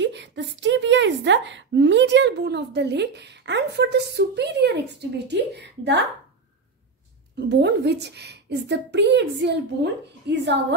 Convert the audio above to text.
The tibia is the medial bone of the leg, and for the superior extremity, the bone which is the preaxial bone is our